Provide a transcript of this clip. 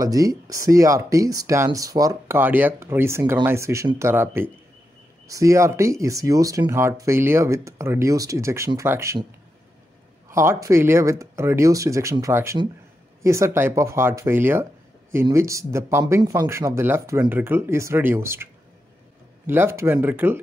CRT stands for Cardiac Resynchronisation Therapy. CRT is used in heart failure with reduced ejection fraction. Heart failure with reduced ejection fraction is a type of heart failure in which the pumping function of the left ventricle is reduced. Left ventricle